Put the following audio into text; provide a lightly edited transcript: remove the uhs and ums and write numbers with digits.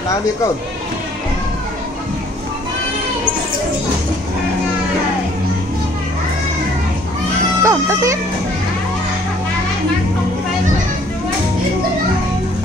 ឡើងទៀតកូន កូនទៅទៀត។